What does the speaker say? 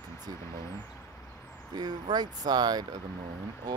Can see the moon. The right side of the moon,